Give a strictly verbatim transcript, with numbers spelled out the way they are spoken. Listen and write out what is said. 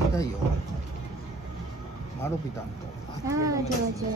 痛いよ。マロピタント。ああ、上手。